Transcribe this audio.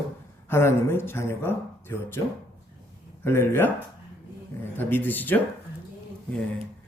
하나님의 자녀가 되었죠. 할렐루야. 예, 다 믿으시죠? 예.